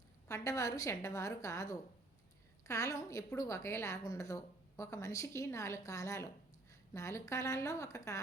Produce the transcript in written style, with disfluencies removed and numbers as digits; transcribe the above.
పడ్డవారు చెడ్డవారు కాదు. కాలం ఎప్పుడూ ఒకేలాగుండదు. ఒక మనిషికి 4 కాలాలు. 4 కాలాల్లో ఒక.